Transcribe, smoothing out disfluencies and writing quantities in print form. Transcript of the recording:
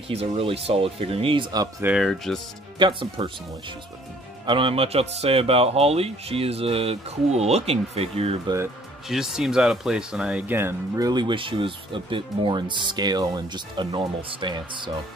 He's a really solid figure, and he's up there, just got some personal issues with him. I don't have much else to say about Hahli. She is a cool-looking figure, but she just seems out of place, and I, again, really wish she was a bit more in scale and just a normal stance, so.